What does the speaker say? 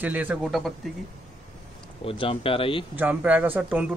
Less है गोटा पत्ती की। और जाम पे आ रहा है ये? जाम पे आएगा sir, tone to.